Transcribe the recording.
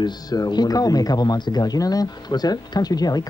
He called me a couple months ago. Do you know that? What's that? Country Joe. He